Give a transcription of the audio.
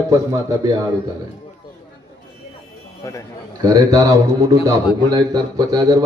બસ માતા બે હારું તારે ઘરે તારા આવડું મોટું ડાભું બનાવી તાર 50,000.